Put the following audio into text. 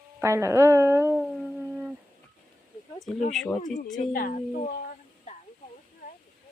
Pais lawm. Txiv lws suav txi txiv.